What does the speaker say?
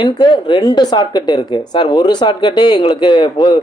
ரெண்டு ஷார்ட்கட் இருக்குது சார். ஒரு ஷார்ட்கட்டே எங்களுக்கு.